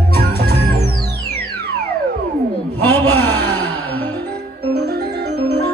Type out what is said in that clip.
Hoba.